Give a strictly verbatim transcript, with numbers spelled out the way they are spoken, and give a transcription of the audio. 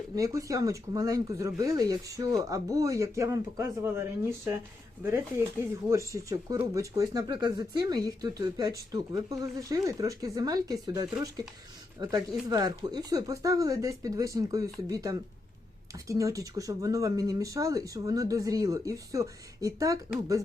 Ну, якусь ямочку маленьку зробили, якщо, або, як я вам показувала раніше, берете якийсь горщичок, коробочку. Ось, наприклад, з оцими, їх тут п'ять штук. Ви положили трошки земельки сюди, трошки отак і зверху. І все, поставили десь під вишенькою собі там в тіньочечку, щоб воно вам і не мішало, і щоб воно дозріло. І все. І так, ну, без.